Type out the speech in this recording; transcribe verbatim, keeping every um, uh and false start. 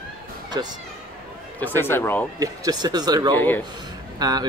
Just Just as they roll. Yeah, just as they roll. Yeah, yeah. Uh,